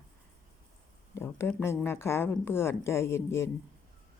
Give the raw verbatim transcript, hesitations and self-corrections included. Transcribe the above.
เดี๋ยวแป๊บหนึ่งนะคะเพื่อนๆใจเย็นๆ